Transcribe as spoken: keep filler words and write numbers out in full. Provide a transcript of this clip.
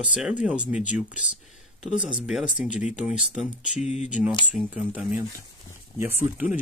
Serve aos medíocres. Todas as belas têm direito a um instante de nosso encantamento. E a fortuna.